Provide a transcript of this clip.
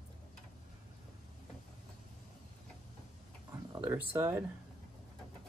On the other side.